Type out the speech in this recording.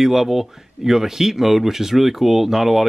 Level. You have a heat mode, which is really cool. Not a lot of